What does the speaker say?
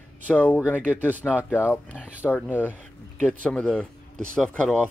So we're going to get this knocked out, starting to get some of the stuff cut off.